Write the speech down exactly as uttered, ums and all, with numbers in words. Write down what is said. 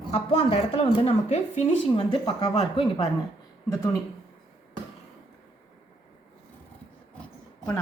அப்போது அந்த இடத்துல வந்து நமக்கு ஃபினிஷிங் வந்து பக்காவாக இருக்கும். இங்கே பாருங்கள், இந்த துணி. இப்போ நான்